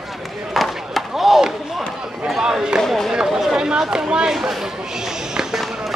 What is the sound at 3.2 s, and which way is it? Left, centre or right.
Chatter, centre.